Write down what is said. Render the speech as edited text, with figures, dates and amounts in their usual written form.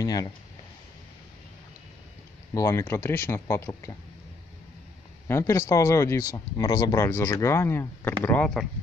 Меняли. Была микротрещина в патрубке. И она перестала заводиться. Мы разобрали зажигание, карбюратор.